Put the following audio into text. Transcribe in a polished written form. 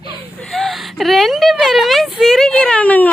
ரெண்டு பேருமே சிரிக்கிறானுங்க.